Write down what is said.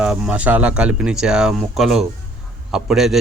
మసాలా కలిపిన ముక్కలు అప్పుడే.